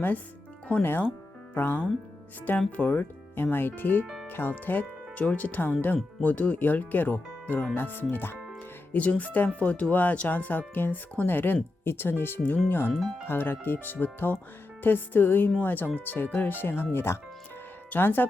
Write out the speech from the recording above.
코넬, 브라운, 스탠포드, MIT, 캘텍, 조지타운 등 모두 10개로 늘어났습니다. 이 중 스탠포드와 존스 홉킨스, 코넬은 2026년 가을학기 입시부터 테스트 의무화 정책을 시행합니다. 존스.